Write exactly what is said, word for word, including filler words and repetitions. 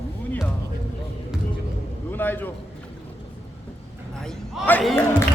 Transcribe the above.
눈이야. 눈 해줘. 아이.